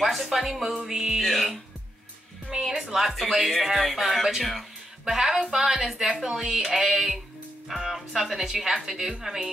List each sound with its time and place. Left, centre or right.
0.0 s speech: centre
1.2 s speech: centre
2.9 s speech: centre